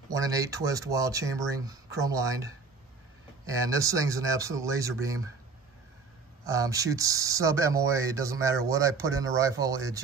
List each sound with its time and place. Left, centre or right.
0.1 s speech: centre
3.4 s speech: centre
6.4 s speech: centre